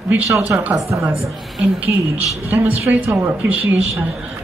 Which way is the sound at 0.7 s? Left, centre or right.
Right.